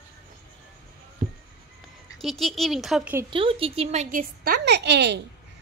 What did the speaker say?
Gigi eating cupcake too. Gigi might get stomach ache.